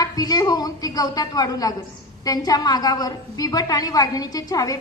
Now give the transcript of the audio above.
पिले होऊन ती गवतात वाढू लागत. त्यांच्या मागावर बिबट आणि वाघिणीचे छावे.